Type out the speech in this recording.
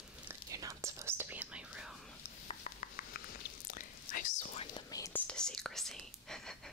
You're not supposed to be in my room. I've sworn the maids to secrecy.